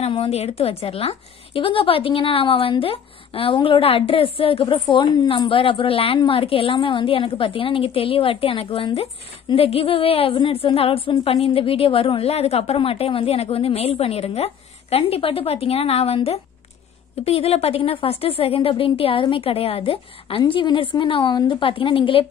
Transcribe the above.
நம்ம வந்து எடுத்து வச்சிடலாம். இவங்க பார்த்தீங்கன்னா நம்ம வந்து உங்களோட அட்ரஸ், அதுக்கப்புறம் ஃபோன் நம்பர், அப்புறம் லேண்ட்மார்க் எல்லாமே வந்து எனக்கு பார்த்தீங்கன்னா நீங்கள் தெளிவாட்டி எனக்கு வந்து இந்த give away winners வந்து அனௌன்ஸ்மெண்ட் பண்ணி இந்த வீடியோ வரும்ல, அதுக்கப்புறமாட்டே வந்து எனக்கு வந்து மெயில் பண்ணிருங்க. கண்டிப்பாட்டு பார்த்தீங்கன்னா நான் வந்து இப்போ இதில் பார்த்தீங்கன்னா ஃபர்ஸ்ட் செகண்ட் அப்படின்ட்டு யாருமே கிடையாது. 5 வின்னர்ஸுமே நான் வந்து பார்த்தீங்கன்னா நீங்களே.